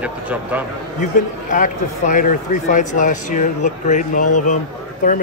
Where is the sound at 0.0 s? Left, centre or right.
Centre.